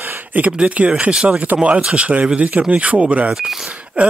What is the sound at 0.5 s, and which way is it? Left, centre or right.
Speech, right.